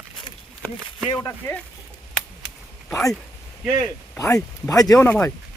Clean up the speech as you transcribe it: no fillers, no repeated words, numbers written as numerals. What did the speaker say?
কে ওটা? কে? ভাই। কে? ভাই, ভাই, যেও না ভাই।